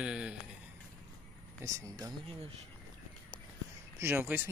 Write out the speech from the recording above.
Eh, c'est une dinguerie, wesh. Puis j'ai l'impression.